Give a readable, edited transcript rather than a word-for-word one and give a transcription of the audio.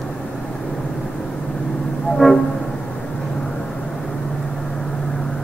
(no speech)